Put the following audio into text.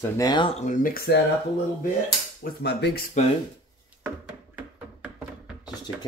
So now I'm going to mix that up a little bit with my big spoon, just to